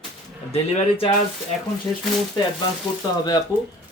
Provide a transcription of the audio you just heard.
Delivery charge এখন শেষ মুহূর্তে অ্যাডভান্স করতে হবে আপু।